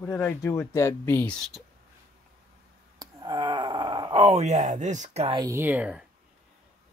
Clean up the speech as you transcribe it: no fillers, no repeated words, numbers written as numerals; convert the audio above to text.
What did I do with that beast? Oh yeah, this guy here.